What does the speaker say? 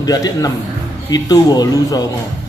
Duwe adik 6, 7, 8, 9.